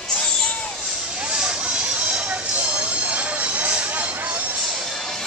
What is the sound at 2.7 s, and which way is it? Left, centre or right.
Music, right.